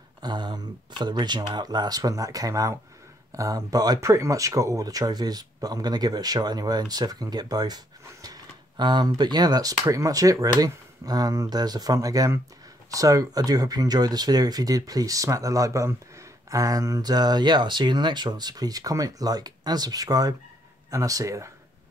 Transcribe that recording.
for the original Outlast when that came out. But I pretty much got all the trophies, but I'm going to give it a shot anyway and see if I can get both. But yeah, that's pretty much it really. And there's the front again. So I do hope you enjoyed this video. If you did, please smack the like button. And yeah, I'll see you in the next one. So please comment, like, and subscribe. And I'll see you.